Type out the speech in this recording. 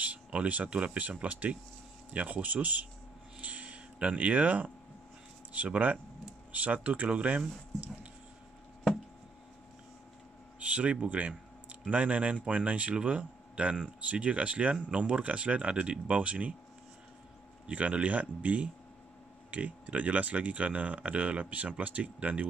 Oleh satu lapisan plastik yang khusus dan ia seberat 1 kg 1000 gram, 999.9 silver, dan sijil keaslian, nombor keaslian ada di bawah sini. Jika anda lihat B, okey, tidak jelas lagi kerana ada lapisan plastik dan di.